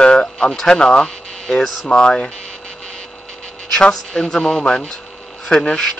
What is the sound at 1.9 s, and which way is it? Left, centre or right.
Speech, centre.